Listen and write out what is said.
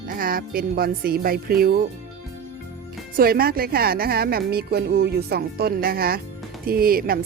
นะคะ เป็นบอนสีใบพริ้ว สวยมากเลยค่ะนะคะแหม่มมีกวนอูอยู่2ต้นนะคะ ที่แหม่ม